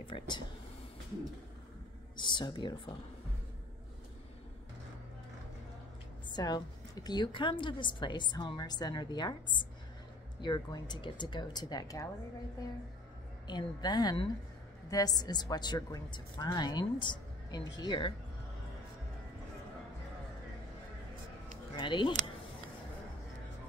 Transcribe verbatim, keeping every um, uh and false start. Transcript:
Favorite. So beautiful. So if you come to this place, Homer Center of the Arts, you're going to get to go to that gallery right there. And then this is what you're going to find in here. Ready?